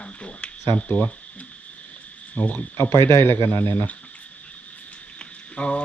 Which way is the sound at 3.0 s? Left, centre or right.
Left.